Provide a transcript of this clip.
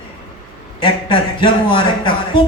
একটা জানোয়ার, একটা।